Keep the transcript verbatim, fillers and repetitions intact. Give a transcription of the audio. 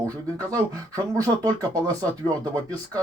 Він казав, що нужна только полоса твердого песка.